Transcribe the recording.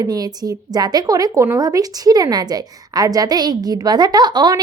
নিয়েছি, যাতে করে কোনোভাবেই ছিঁড়ে না যায় আর যাতে এই গিঁট বাঁধাটা অনেক।